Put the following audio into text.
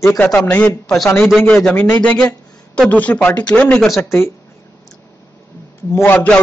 एक कहता हम नहीं पैसा नहीं देंगे, जमीन नहीं देंगे, तो दूसरी पार्टी क्लेम नहीं कर सकती मुआवजा।